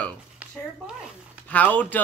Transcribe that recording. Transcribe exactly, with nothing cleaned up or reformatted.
Share mine. How does